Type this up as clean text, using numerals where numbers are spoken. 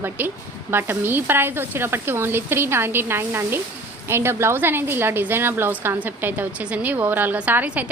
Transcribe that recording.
కాబట్టి. But me price వచ్చేటప్పటికి only 399 అండి. అండ్ బ్లౌజ్ అనేది ఇలా designer blouse concept అయితే వచ్చేసింది. ఓవరాల్గా సారీస్ అయితే.